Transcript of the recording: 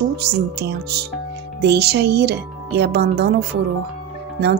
Insultos intensos. Deixa a ira e abandona o furor. Não.